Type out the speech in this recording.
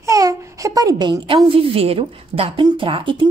É, repare bem, é um viveiro, dá para entrar e tem